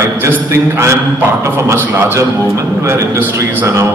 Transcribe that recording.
I just think I'm part of a much larger movement where industries are now